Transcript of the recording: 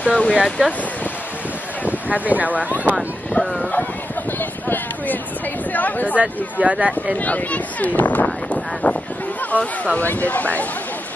So we are just having our fun. So that is the other end of the seaside, and it's all surrounded by